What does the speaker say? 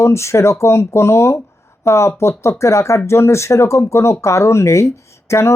সেরকম কোনো প্রত্যক্ষে রাখার জন্য সেরকম কোনো কারণ নেই। কেন?